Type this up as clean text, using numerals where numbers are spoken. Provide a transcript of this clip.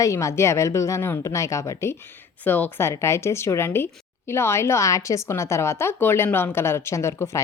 ఈ మధ్య అవైలబుల్గానే ఉంటున్నాయి కాబట్టి. సో ఒకసారి ట్రై చేసి చూడండి. ఇలా ఆయిల్లో యాడ్ చేసుకున్న తర్వాత golden brown colour వచ్చేంత వరకు ఫ్రై.